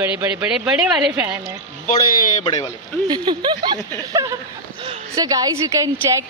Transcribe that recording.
बड़े बड़े बड़े बड़े वाले फैन हैं। बड़े बड़े वाले। So guys, you can check.